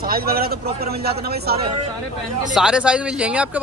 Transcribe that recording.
Size वगैरह तो proper मिल जाता ना भाई, सारे सारे साइज मिल जाएंगे आपके।